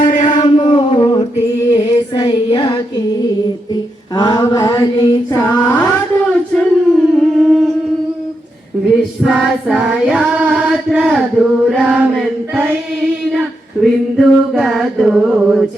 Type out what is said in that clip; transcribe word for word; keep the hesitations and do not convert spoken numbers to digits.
మూర్తి యేసయ్య కీర్తి అవని చాటుచున్. విశ్వాసయాత్ర దూరమెంతైన విందుగా దోచి.